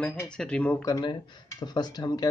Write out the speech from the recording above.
है, इसे रिमूव करना है। तो फर्स्ट हम क्या